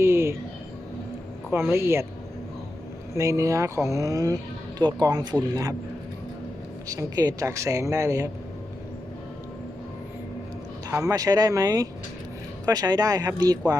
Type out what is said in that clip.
ความละเอียด ในเนื้อของตัวกรองฝุ่นนะครับ สังเกตจากแสงได้เลยครับ ถามว่าใช้ได้ไหม ก็ใช้ได้ครับดีกว่า